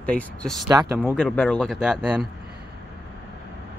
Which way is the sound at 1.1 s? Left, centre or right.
Centre.